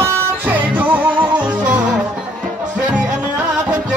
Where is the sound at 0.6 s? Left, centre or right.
Right.